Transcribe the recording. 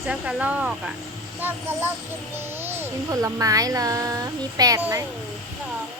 เจ้ากระรอกอ่ะ เจ้ากระรอกกินนี้ กินผลไม้เหรอ มีแปดไหม หนึ่งสอง